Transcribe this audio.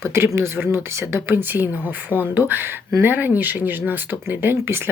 Потрібно звернутися до пенсійного фонду не раніше, ніж на наступний день після.